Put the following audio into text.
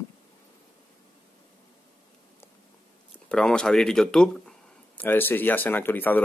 Pero vamos a abrir YouTube, a ver si ya se han actualizado.